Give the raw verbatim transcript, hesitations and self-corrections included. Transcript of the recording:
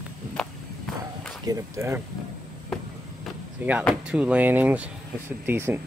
Let's get up there. So you got like two landings. It's a decent.